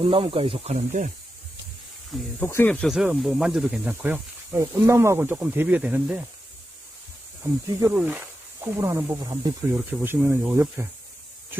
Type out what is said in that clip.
온나무과에 속하는데 독성이 없어서 뭐 만져도 괜찮고요. 온나무하고는 조금 대비가 되는데 한번 비교를 구분하는 법을 한번 잎을 이렇게 보시면은 요 옆에.